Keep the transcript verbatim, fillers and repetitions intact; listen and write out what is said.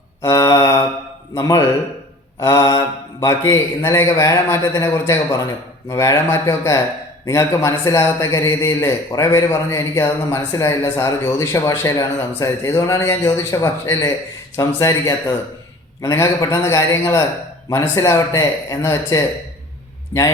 ആ, നമ്മൾ ആ, ബാക്കി ഇന്നലെയൊക്കെ വേഴമാറ്റത്തിനെ കുറിച്ചൊക്കെ പറഞ്ഞു. വേഴമാറ്റമൊക്കെ നിങ്ങൾക്ക് മനസ്സിലാകത്തക്ക രീതിയിൽ കുറേ പേര് പറഞ്ഞു, എനിക്കതൊന്നും മനസ്സിലായില്ല സാറ്, ജ്യോതിഷ ഭാഷയിലാണ് സംസാരിച്ചത്. ഇതുകൊണ്ടാണ് ഞാൻ ജ്യോതിഷ ഭാഷയിൽ സംസാരിക്കാത്തത്. നിങ്ങൾക്ക് പെട്ടെന്ന് കാര്യങ്ങൾ മനസ്സിലാവട്ടെ എന്ന് വെച്ച് ഞാൻ.